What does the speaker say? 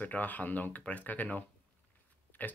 Estoy trabajando, aunque parezca que no.